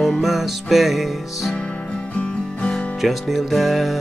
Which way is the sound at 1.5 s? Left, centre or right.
Left.